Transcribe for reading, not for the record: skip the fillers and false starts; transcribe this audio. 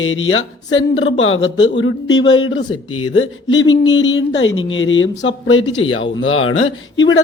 Area centre ഭാഗത്ത് ഒരു divider set ചെയ്ത് ലിവിങ് ഏരിയയും ഡൈനിങ് ഏരിയയും സെപ്പറേറ്റ് ചെയ്യാവുന്നതാണ്. ഇവിടെ.